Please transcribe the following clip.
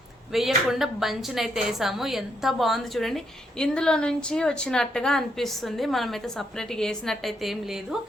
వేయకుండా బంచ్నైతే వేసాము. ఎంత బాగుంది చూడండి, ఇందులో నుంచి వచ్చినట్టుగా అనిపిస్తుంది. మనమైతే సపరేట్గా వేసినట్టయితే ఏం లేదు.